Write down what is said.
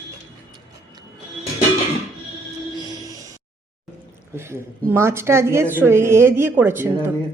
মাছটা আজকে এ দিয়ে করেছেন তো?